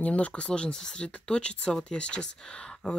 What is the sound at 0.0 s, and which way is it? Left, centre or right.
Speech, centre.